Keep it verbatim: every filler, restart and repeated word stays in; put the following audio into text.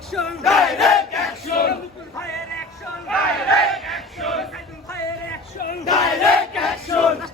Direct action. ভাইয়ের action. Direct action. Saidul ভাইয়ের action. Direct action.